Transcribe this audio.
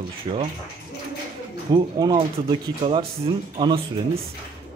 Çalışıyor. Bu 16 dakikalar sizin ana süreniz.